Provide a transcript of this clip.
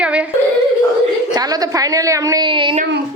હવે ચાલો, તો ફાઇનલી અમને ઇનામ.